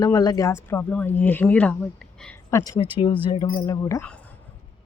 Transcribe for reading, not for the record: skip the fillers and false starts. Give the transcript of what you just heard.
వల్ల gas problem అవి ఏమీ రావండి పచ్చిమిర్చి యూజ్ చేయడం వల్ల కూడా.